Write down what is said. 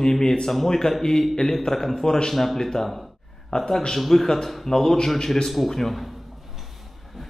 Имеется мойка и электроконфорочная плита, а также выход на лоджию через кухню.